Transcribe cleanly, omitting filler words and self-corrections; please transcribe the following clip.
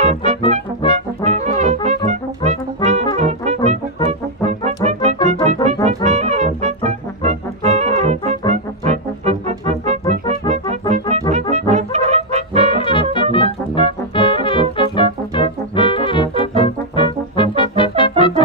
(no speech)